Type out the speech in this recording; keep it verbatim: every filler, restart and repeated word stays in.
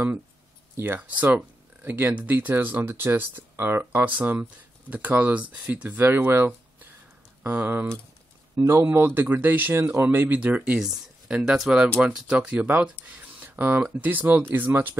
Um, yeah, so again, the details on the chest are awesome. The colors fit very well. Um, no mold degradation, or maybe there is, and that's what I want to talk to you about. Um, this mold is much